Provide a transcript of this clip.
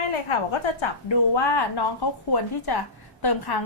เลยค่ะบอกก็จะจับดูว่าน้องเขาควรที่จะเติมคาง